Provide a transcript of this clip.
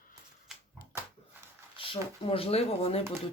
Що, можливо, вони будуть.